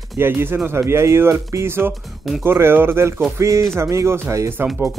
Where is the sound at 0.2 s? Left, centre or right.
Right.